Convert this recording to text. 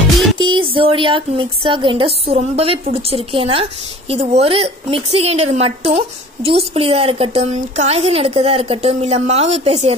பிரீத்தி zodiac mixer grinder ரொம்பவே பிடிச்சிருக்கு. ஏன்னா இது ஒரு மிக்ஸி கிரைண்டர் மட்டும் ஜூஸ் புளிதாக இருக்கட்டும், காய்கறி நறுக்கிறதா இருக்கட்டும், இல்லை மாவு பிசைய.